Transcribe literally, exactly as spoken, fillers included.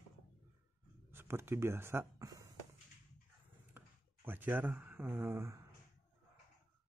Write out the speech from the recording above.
Seperti biasa, wajar eh,